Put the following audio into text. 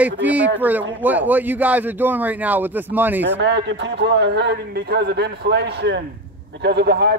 Fee for what you guys are doing right now with this money. The American people are hurting because of inflation, because of the high.